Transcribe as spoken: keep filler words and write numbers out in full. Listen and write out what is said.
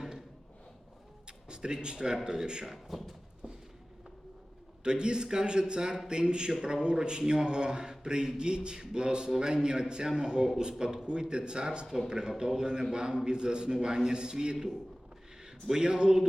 З тридцять четвертого вірша. Тоді скаже цар тим, що праворуч нього: прийдіть, благословенні Отця мого, успадкуйте царство, приготовлене вам від заснування світу. Бо я голодував,